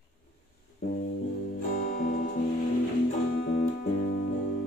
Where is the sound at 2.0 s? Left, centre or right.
Left.